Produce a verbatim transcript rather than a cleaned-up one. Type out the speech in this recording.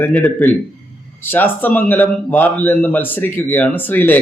തെരഞ്ഞെടുപ്പിൽ ശാസ്തമംഗലം വാർഡിൽ നിന്ന് മത്സരിക്കുകയാണ് ശ്രീലേഖ.